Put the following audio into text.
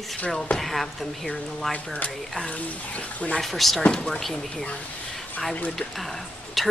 Thrilled to have them here in the library. When I first started working here, I would turn